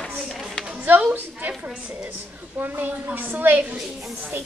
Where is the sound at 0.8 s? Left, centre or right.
Right.